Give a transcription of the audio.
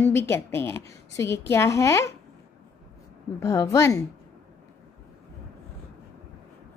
भी कहते हैं। सो ये क्या है? भवन।